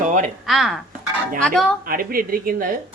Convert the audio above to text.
തോരൻ. അതോ? അടുപ്പിലിട്ടിരിക്കുന്നത്.